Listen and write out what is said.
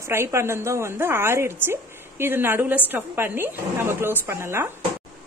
Fry பண்ணதும் வந்து ஆறிடுச்சு. இது நடுவில் ஸ்டஃப் பண்ணி நம்ம க்ளோஸ் பண்ணலாம்.